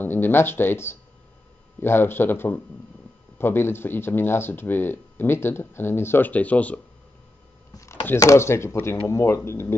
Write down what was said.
In the match states, you have a certain probability for each amino acid to be emitted, and in search states also. So in search state, you put in more.